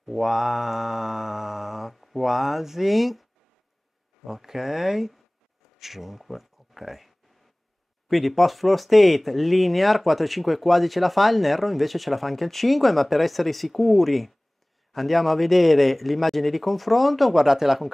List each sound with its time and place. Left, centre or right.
0.0 s mantra: centre
4.3 s speech: centre
8.1 s speech: centre
17.3 s speech: centre